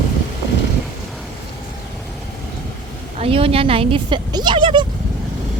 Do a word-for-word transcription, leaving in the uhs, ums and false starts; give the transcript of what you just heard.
അയ്യോ, ഞാൻ നയൻറ്റി. അയ്യോ.